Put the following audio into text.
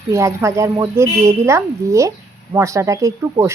পেঁয়াজ ভাজার মধ্যে দিয়ে দিলাম, দিয়ে মশলাটাকে একটু কষে।